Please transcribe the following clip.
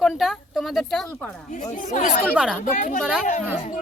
কোনটা তোমাদেরটা? স্কুল পাড়া, দক্ষিণ পাড়া। হ্যাঁ।